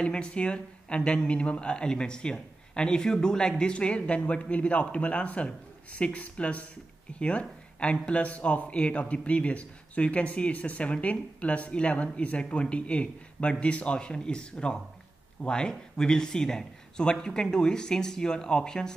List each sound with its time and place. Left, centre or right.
0.0 s a man's voice: centre